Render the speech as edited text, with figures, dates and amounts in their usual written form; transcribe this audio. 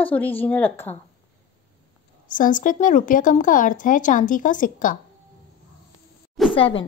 सूरी जी ने रखा। संस्कृत में रुप्यकम का अर्थ है चांदी का सिक्का। 7।